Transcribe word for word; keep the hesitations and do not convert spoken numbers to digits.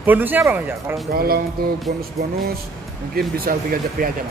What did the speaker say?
Bonusnya apa Mas ya? Kalau untuk Kalau untuk bonus-bonus mungkin bisa tinggal japri aja, Mas.